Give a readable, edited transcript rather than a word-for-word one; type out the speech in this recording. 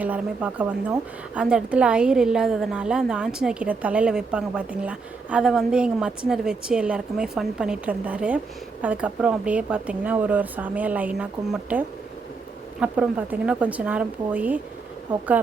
எல்லாருமே பார்க்க வந்தோம். அந்த இடத்துல ஐயர் இல்லாததுனால அந்த ஆஞ்சநேயர் கிட்ட தலையில் வைப்பாங்க பார்த்தீங்களா, அதை வந்து எங்கள் மச்சினர் வச்சு எல்லாருக்குமே ஃபன் பண்ணிகிட்டு இருந்தார். அதுக்கப்புறம் அப்படியே பார்த்திங்கன்னா ஒரு ஒரு சாமியாக லைனாக கும்பிட்டு அப்புறம் பார்த்திங்கன்னா கொஞ்ச நேரம் போய் உட்காந்து.